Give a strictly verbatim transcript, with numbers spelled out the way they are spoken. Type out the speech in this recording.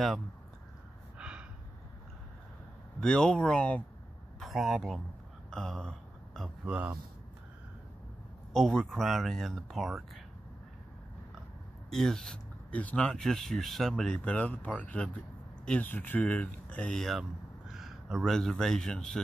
Um, the overall problem uh, of um, overcrowding in the park is is not just Yosemite, but other parks have instituted a, um, a reservation system.